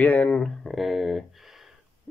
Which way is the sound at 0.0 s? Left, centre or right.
Left.